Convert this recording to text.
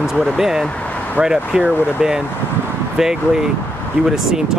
Would have been, right up here would have been vaguely, you would have seen.